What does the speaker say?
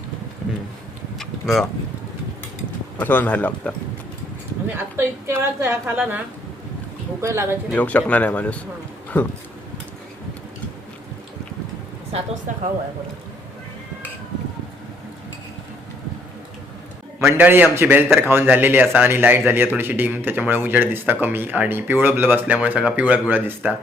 बघा, असं पण बाहेर लागतं. आणि आत्ता इतक्या वेळात ह्या खाला ना, भूकही लागायची नाही. जेवू शकणार नाही माणूस. 7 वाजता खाऊ आहे बरं. मंडळी, आमची बेल तर खाऊन झालेली असा आणि लाईट झाली आहे थोडीशी डीम, त्याच्यामुळे उजेड दिसता कमी आणि पिवळं बल्ब असल्यामुळे सगळा पिवळा पिवळा दिसता.